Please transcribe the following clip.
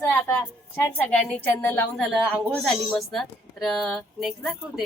आता छान सगळ्यांनी चंदन लावून झालं, आंघोळ झाली मस्त. तर नेक्स्ट दाखवते.